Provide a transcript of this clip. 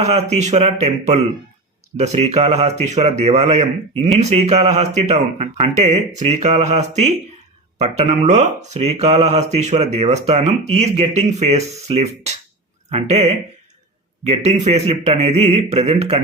Kalahasteeswara temple, the Srikalahasteeswara దేవాలయం in Srikalahasti town అంటే శ్రీకాళహస్తి పట్టణంలో శ్రీకాళహస్తీశ్వర దేవస్థానం is getting face lift. అంటే getting face lift అనేది ప్రజెంట్.